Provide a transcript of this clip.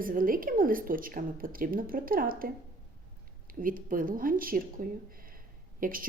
З великими листочками потрібно протирати від пилу ганчіркою. Якщо